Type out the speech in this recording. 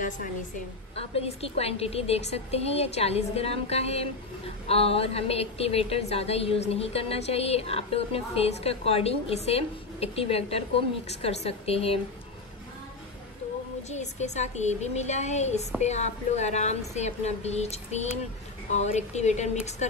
आसानी से। आप लोग इसकी क्वांटिटी देख सकते हैं, ये 40 ग्राम का है और हमें एक्टिवेटर ज़्यादा यूज़ नहीं करना चाहिए। आप लोग अपने फेस के अकॉर्डिंग इसे एक्टिवेटर को मिक्स कर सकते हैं। तो मुझे इसके साथ ये भी मिला है, इस पर आप लोग आराम से अपना ब्लीच क्रीम और एक्टिवेटर मिक्स कर।